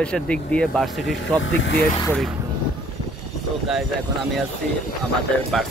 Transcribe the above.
দিক দিয়ে ভার্সিটির সব দিক দিয়ে পরিপূর্ণ। তো গাইজ, এখন আমি আছি আমাদের।